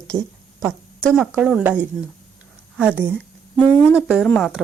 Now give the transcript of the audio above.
10 മക്കളുണ്ടായിരുന്നു. അതിൽ 3 പേർ മാത്രം.